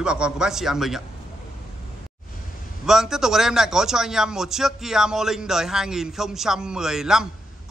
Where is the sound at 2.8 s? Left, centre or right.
Centre.